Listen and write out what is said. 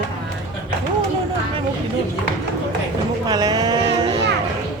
โอ้นู่นนู่นแม่มุกอยู่นู่นแม่มุกมาแล้ว